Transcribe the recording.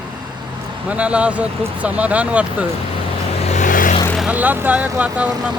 मनाला असं खूप समाधान वाटतं. आल्हाददायक वातावरणामध्ये.